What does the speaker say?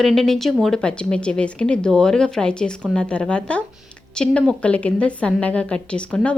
2 నుంచి 3 పచ్చిమిర్చి వేసుకుని దోరగా ఫ్రై చేసుకున్న తర్వాత చిన్న ముక్కల కింద సన్నగా కట్ చేసుకున్న